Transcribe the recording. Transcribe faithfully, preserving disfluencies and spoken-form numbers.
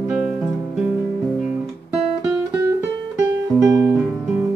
(no speech)